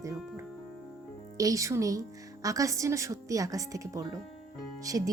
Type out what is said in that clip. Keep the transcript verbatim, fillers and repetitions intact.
ওপর। এই শুনেই আকাশ যেন সত্যি আকাশ থেকে পড়ল। সে।